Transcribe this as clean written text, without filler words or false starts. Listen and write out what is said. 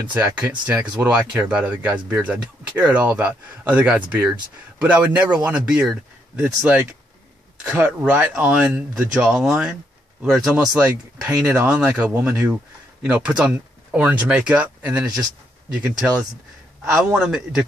Say I can't stand it because what do I care about other guys' beards? I don't care at all about other guys' beards. But I would never want a beard that's like cut right on the jawline, where it's almost like painted on like a woman who, you know, puts on orange makeup, and then it's just, you can tell it's. I want to